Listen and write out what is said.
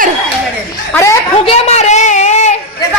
अरे फुगे मारे.